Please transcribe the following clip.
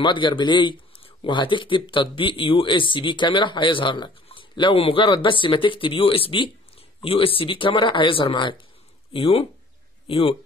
متجر بلاي وهتكتب تطبيق USB camera هيظهر لك. لو مجرد بس ما تكتب USB camera هيظهر معاك.